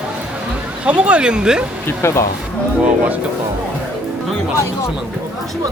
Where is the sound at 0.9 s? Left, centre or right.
Centre.